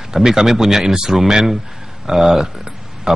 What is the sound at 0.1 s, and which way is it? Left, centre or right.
A man's voice, centre.